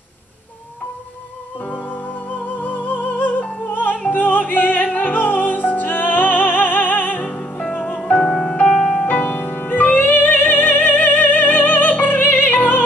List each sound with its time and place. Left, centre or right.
2.6 s music: left
7.2 s music: centre
8.6 s music: centre
9.1 s music: left